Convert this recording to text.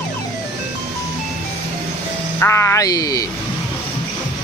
Ai!